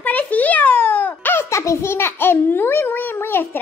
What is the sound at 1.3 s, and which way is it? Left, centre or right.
A child's voice, left.